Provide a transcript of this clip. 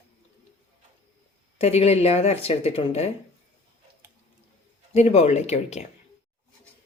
തരികളില്ലാതെ അരച്ചെടുത്തിട്ടുണ്ട്. ഇതിന് ബൗളിലേക്ക് ഒഴിക്കാം.